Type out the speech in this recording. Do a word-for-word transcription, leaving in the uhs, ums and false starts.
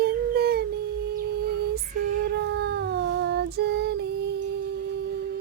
எந்தன் இயேசுராஜனே.